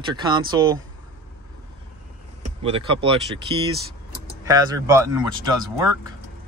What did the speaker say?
Center console with a couple extra keys, hazard button, which does work.